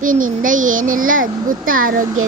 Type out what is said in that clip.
ಸೊಪ್ಪಿನಿಂದ ಏನೆಲ್ಲ ಅದ್ಭುತ ಆರೋಗ್ಯ.